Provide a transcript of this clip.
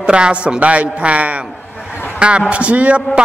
ត្រាសម្ដែងថា អព្យាប